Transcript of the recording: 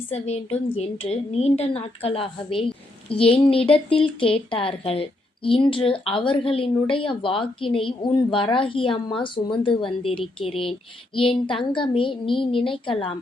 வேண்டும் என்று நீண்ட நாட்களாகவே என்னிடத்தில் கேட்டார்கள். இன்று அவர்களினுடைய வாக்கினை உன் வராகி அம்மா சுமந்து வந்திருக்கிறேன். என் தங்கமே, நீ நினைக்கலாம்.